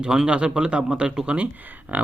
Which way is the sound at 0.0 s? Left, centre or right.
Centre.